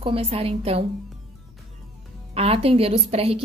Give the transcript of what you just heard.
Começar então a atender os pré-requisitos.